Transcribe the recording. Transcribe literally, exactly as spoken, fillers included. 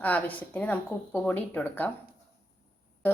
ആവശ്യത്തിന് നമുക്ക് ഉപ്പ് പൊടി ഇട്ട് കൊടുക്കാം.